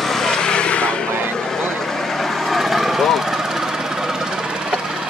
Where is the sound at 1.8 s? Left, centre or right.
Centre.